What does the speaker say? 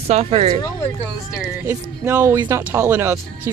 Suffer. It's a roller coaster. No, he's not tall enough.